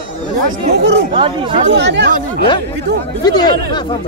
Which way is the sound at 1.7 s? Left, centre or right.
Right.